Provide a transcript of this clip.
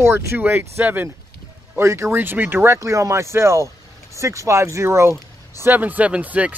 4287, or you can reach me directly on my cell, 650-776.